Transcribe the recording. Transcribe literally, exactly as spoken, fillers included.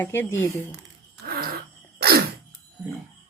একে দিয়ে দেব।